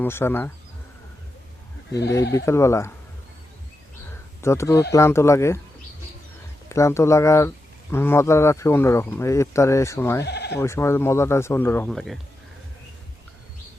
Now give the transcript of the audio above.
সমস্যা না, কিন্তু এই বিকালবেলা যতটুকু ক্লান্ত লাগে, ক্লান্ত লাগার মজাটা অন্যরকম। এই ইফতারের সময় ওই সময় মজাটা হচ্ছে অন্যরকম লাগে।